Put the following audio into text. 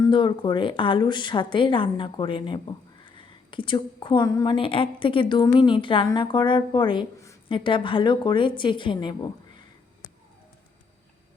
সুন্দর করে আলুর সাথে রান্না করে নেব। কিছুক্ষণ মানে 1 থেকে 2 মিনিট রান্না করার পরে এটা ভালো করে চেখে নেব।